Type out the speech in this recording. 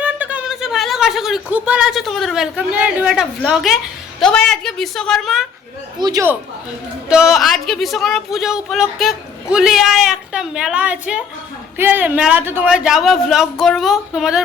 তো কেমন আছে? ভালো, আশা করি খুব ভালো আছে। তোমাদের welcome জানাই নিউ একটা ভ্লগে। তো ভাই আজকে বিশ্বকর্মা পুজো, তো আজকে বিশ্বকর্মা পুজো উপলক্ষে কুলিয়ায় একটা মেলা আছে, ঠিক আছে? মেলাতে তোমাদের যাবো, ভ্লগ করবো তোমাদের।